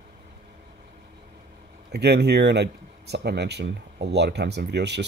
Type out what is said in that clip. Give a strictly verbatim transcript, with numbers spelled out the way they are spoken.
Again here, and I something I mentioned a lot of times in videos, just